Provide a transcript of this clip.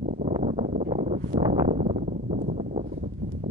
(no speech)